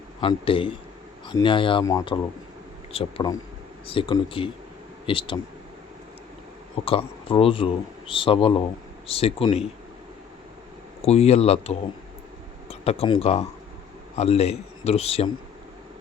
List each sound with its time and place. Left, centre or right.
0.2 s speech: centre
6.8 s speech: left
11.0 s speech: left